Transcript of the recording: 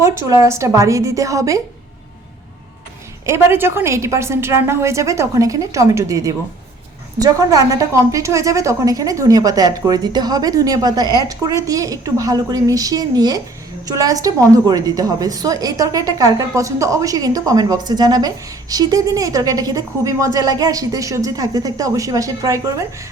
পর চুলার আঁচটা বাড়িয়ে দিতে হবে। এবারে যখন 80% রান্না হয়ে যাবে তখন এখানে টমেটো দিয়ে দেব। যখন রান্নাটা কমপ্লিট হয়ে যাবে তখন এখানে ধনিয়া পাতা অ্যাড করে দিতে হবে। ধনিয়া পাতা অ্যাড করে দিয়ে একটু ভালো করে মিশিয়ে নিয়ে চুলার আঁচটা বন্ধ করে দিতে হবে। সো এই তরকারিটা কার কার পছন্দ অবশ্যই কিন্তু কমেন্ট বক্সে জানাবেন। শীতের দিনে এই তরকারিটা খেতে খুবই মজা লাগে, আর শীতের সবজি থাকতে থাকতে অবশ্যই বাসায় ট্রাই করবেন।